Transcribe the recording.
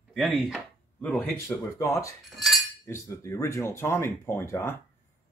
The only little hitch that we've got is that the original timing pointer